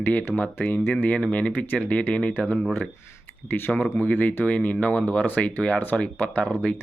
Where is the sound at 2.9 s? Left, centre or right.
Left.